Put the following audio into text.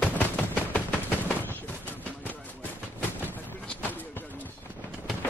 Shit, in my driveway. I finished the video, Juggies.